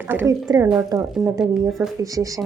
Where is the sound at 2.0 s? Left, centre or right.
Right.